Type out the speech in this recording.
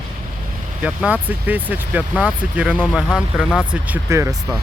15 тисяч, 15 і Renault Megane 13 400.